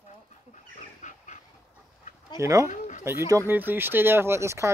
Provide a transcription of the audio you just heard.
You know? But you don't move, you stay there, let this car